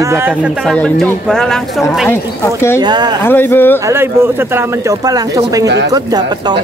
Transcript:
Di belakang Setelah saya ini. Mencoba langsung pengen ikut. Oke. Ya. Halo Ibu. Halo Ibu, setelah mencoba langsung pengen ikut, dapat.